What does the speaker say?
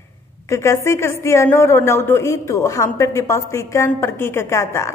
Kekasih Cristiano Ronaldo itu hampir dipastikan pergi ke Qatar.